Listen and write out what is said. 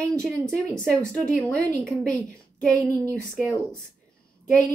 Changing and doing. So study and learning can be gaining new skills, gaining